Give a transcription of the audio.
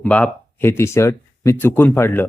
बाप, हे T shirt मी चुकून फाडलं.